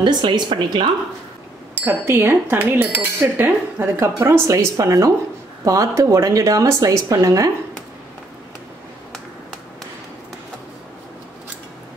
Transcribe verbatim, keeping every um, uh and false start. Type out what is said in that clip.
வந்து ஸ்லைஸ் பண்ணிக்கலாம். கத்தியை தண்ணியில் தொட்டுட்டு அதுக்கப்புறம் ஸ்லைஸ் பண்ணணும். பார்த்து உடஞ்சிடாமல் ஸ்லைஸ் பண்ணுங்கள்.